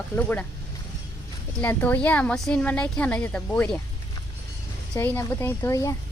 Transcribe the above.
લુગડા એટલે ધોયા, મશીનમાં નાખ્યા ને તો બોર્યા જઈને બધા ધોયા.